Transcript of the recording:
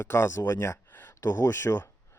Виказування того, що.